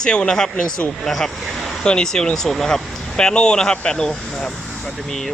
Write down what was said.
เซลนะครับ1สูบนะครับ เครื่องดีเซล1สูบนะครับ8โลนะครับ8โลนะครับ ก็จะมี